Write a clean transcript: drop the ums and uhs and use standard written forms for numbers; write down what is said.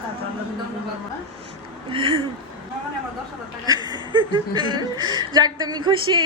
যাক, তুমি খুশি।